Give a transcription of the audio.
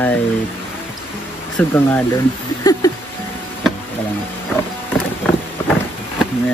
Ay, usog ka nga doon. Teka lang.